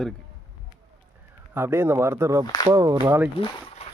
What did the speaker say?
இருக்குது. அப்படியே இந்த மரத்தை ரொம்ப ஒரு நாளைக்கு.